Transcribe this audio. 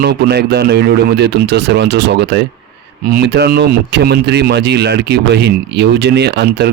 पुन्हा एकदा नवीन व्हिडिओमध्ये तुमचं सर्वांचं स्वागत आहे. मित्रांनो, मुख्यमंत्री माझी लाडकी बहीण योजनेअंतर्गत.